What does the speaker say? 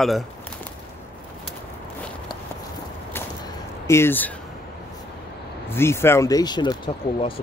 Is the foundation of Taqwallah.